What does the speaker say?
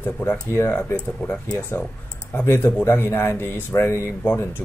The product here, update the product here. So update the product in R&D is very important to.